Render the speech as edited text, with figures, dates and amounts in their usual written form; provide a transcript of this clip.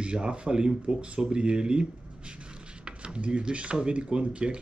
Já falei um pouco sobre ele. Deixa eu só ver de quando que é, que